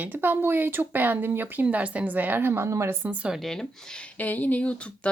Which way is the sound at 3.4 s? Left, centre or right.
Centre.